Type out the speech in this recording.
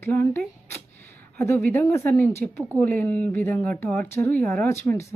ఎట్లా అంటే అదో విధంగా సార్, నేను చెప్పుకోలేని విధంగా టార్చరు, ఈ అరాచ్మెంట్ సార్.